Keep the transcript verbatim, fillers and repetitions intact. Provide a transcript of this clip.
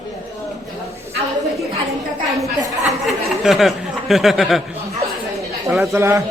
चला चला.